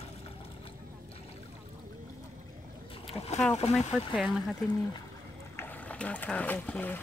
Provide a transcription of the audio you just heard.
กับข้าวก็ไม่ค่อยแพงนะคะที่นี่ ราคาโอเค